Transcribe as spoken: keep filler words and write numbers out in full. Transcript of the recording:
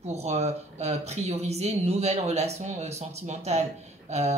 pour euh, euh, prioriser une nouvelle relation euh, sentimentale.